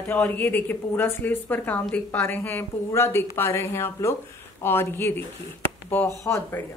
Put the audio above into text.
और ये देखिए पूरा स्लीव्स पर काम देख पा रहे हैं, पूरा देख पा रहे हैं आप लोग। और ये देखिए बहुत बढ़िया।